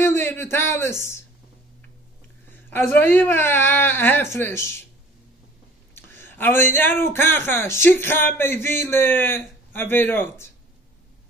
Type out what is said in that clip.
תפילין וטלית. אז רואים ההפרש. אבל העניין הוא ככה, שכחה מביא לעבירות.